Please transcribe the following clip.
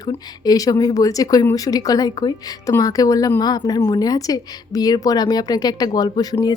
এই সময় বলছে কই মুসুরি কলাই কই। তো মাকে বললাম, মা আপনার মনে আছে বিয়ের পর আমি আপনাকে একটা গল্প শুনিয়ে